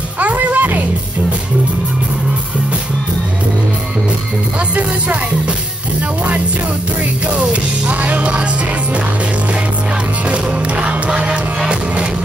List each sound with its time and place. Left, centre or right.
0.2 s music: right
7.9 s music: right
10.3 s music: right